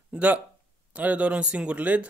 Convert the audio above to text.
Da, are doar un singur LED.